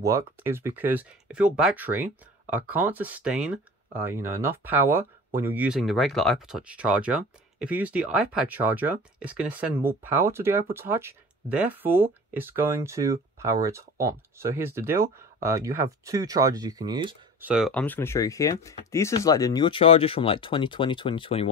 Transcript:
Work is because if your battery can't sustain enough power when you're using the regular iPod Touch charger, if you use the iPad charger, it's going to send more power to the iPod Touch, therefore it's going to power it on. So here's the deal. You have two chargers you can use. So I'm just going to show you here. These is like the newer chargers from like 2020, 2021.